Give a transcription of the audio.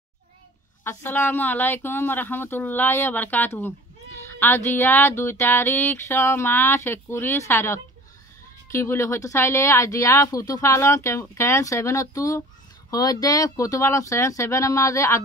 Assalamu alaikum warahmatulláhi wabarakatuhu. Aziya 2 tarík, 6 mac, 24ot. Ki buli hoitó sailé, aziya Kutufalong Camp 7 ottú hoóidde, Kutufalong Camp 7 or mazé.